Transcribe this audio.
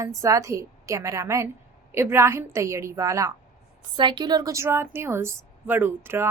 સાથે cameraman Ibrahim Taiyadiwala, secular Gujarat news, Vadodara.